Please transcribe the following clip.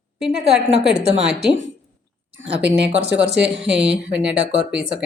പിന്നെ കേർട്ടനൊക്കെ എടുത്ത് മാറ്റി. പിന്നെ കുറച്ച് കുറച്ച് പിന്നെ ഡെക്കോർ പീസൊക്കെ.